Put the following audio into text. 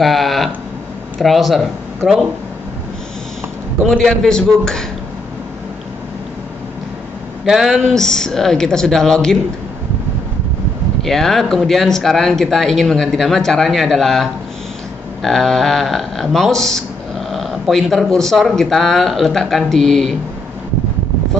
Browser Chrome, kemudian Facebook, dan kita sudah login ya. Kemudian sekarang kita ingin mengganti nama. Caranya adalah mouse pointer kursor kita letakkan di